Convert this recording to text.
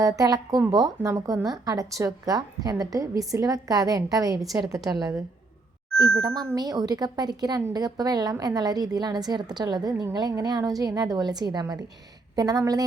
തിളക്കുമ്പോൾ നമുക്കൊന്ന് അടച്ചു വെക്കുക. എന്നിട്ട് വിസിൽ വെക്കാതെ കേട്ടോ വേവിച്ചെടുത്തിട്ടുള്ളത്. ഇവിടെ മമ്മി 1 കപ്പ് അരിക്ക് 2 കപ്പ് വെള്ളം എന്നുള്ള രീതിയിലാണ് ചേർത്തിട്ടുള്ളത്. നിങ്ങൾ എങ്ങനെയാണോ ചെയ്യുന്നത് അതുപോലെ ചെയ്താൽ മതി. പിന്നെ നമ്മൾ